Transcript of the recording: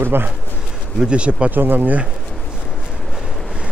Kurwa, ludzie się patrzą na mnie.